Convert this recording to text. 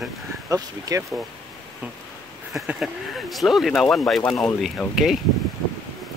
Oops, be careful. Slowly now, one by one only, okay?